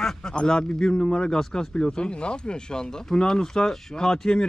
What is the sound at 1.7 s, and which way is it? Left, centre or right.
Speech, left.